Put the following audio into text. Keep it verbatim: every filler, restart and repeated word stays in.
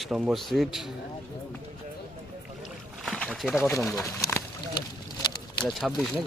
নম্বর seat. আচ্ছা, এটা কত নম্বর? এটা ছাব্বিশ নাকি?